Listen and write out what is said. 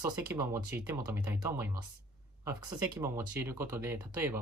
素積分を用いて求めたいと思います。複素積分を用いることで、例えば